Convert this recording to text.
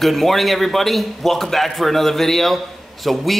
Good morning, everybody. Welcome back for another video. So we